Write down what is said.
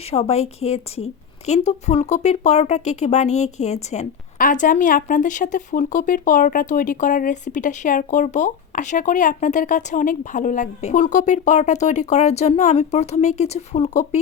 সবাই খেয়েছি, কিন্তু ফুলকপির পরোটা কে কে বানিয়ে খেয়েছেন? আজ আমি আপনাদের সাথে ফুলকপির পরোটা তৈরি করার রেসিপিটা শেয়ার করব। আশা করি আপনাদের কাছে অনেক ভালো লাগবে। ফুলকপির পরোটা তৈরি করার জন্য আমি প্রথমে কিছু ফুলকপি